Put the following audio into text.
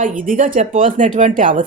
ఇదిగా చెప్పవలసినటువంటి అవసరం.